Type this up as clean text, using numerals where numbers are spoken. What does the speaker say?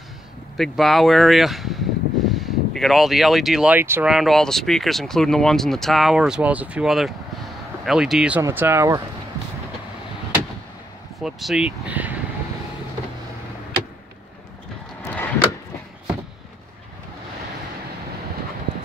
Big bow area. You got all the LED lights around all the speakers, including the ones in the tower, as well as a few other LEDs on the tower. Flip seat.